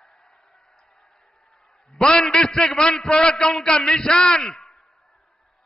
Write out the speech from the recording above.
One district one product का उनका mission.